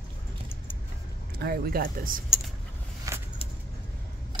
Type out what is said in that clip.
All right, we got this.